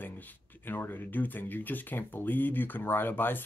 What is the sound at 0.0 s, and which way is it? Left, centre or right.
Speech, left.